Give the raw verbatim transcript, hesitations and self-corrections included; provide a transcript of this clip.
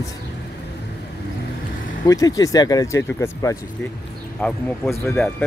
Uite chestia care ziceai tu că-ți place, știi? Acum o poți vedea.